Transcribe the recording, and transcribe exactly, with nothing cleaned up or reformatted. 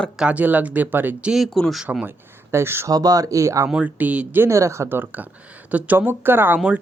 কাজে লাগতে পারে যে কোনো সময়, তাই সবার এই আমলটি জেনে রাখা দরকার। তো চমৎকার আমল।